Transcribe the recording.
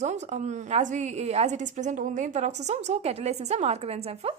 As it is present only in peroxisome, so catalase is a marker enzyme for